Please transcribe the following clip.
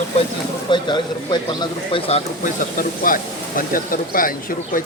रुपये, 30 रुपये, 40 रुपये, 50 रुपये, 60 रुपये, 70 रुपये, 75 रुपये, 80 रुपये.